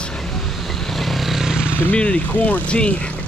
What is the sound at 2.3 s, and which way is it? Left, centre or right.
Speech, left.